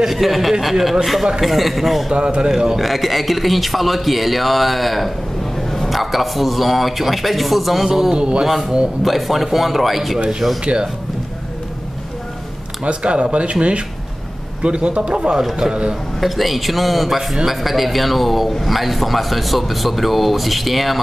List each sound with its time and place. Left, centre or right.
0.0 s speech: centre
2.1 s speech: right
2.8 s speech: centre
8.2 s speech: right
8.5 s speech: centre
10.6 s speech: right
12.8 s speech: right
15.3 s a man's voice: centre
15.7 s speech: right
16.2 s speech: centre